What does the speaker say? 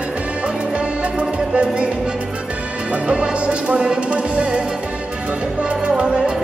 Olvidarte porque te vi cuando pases por el puente donde corre.